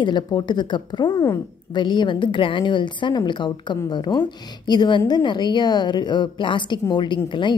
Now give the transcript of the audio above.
இதில் போட்டதுக்கப்புறம் வெளியே வந்து கிரானுவல்ஸாக நம்மளுக்கு அவுட்கம் வரும். இது வந்து நிறைய பிளாஸ்டிக் மோல்டிங்க்கெல்லாம்.